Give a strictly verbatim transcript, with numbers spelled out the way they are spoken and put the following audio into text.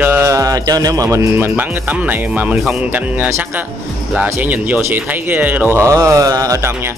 Chứ nếu mà mình mình bắn cái tấm này mà mình không canh sắt á là sẽ nhìn vô sẽ thấy cái độ hở ở trong nha.